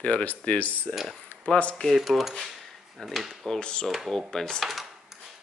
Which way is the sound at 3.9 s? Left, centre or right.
Centre.